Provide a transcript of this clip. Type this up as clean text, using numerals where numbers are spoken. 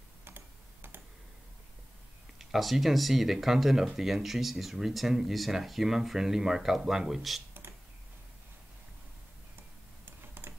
As you can see, the content of the entries is written using a human-friendly markup language.